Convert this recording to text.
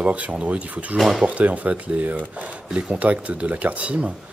Savoir que sur Android, il faut toujours importer en fait les contacts de la carte SIM.